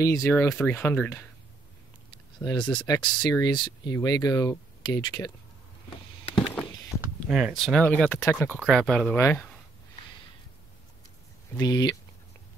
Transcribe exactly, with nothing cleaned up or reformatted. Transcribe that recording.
zero three hundred. So that is this X-Series UEGO gauge kit. Alright, so now that we got the technical crap out of the way, the